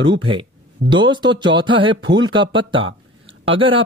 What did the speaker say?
रूप है। दोस्तों, चौथा है फूल का पत्ता। अगर आप